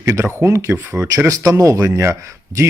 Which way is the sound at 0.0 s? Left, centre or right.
Right.